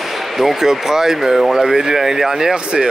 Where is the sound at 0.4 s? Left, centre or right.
Centre.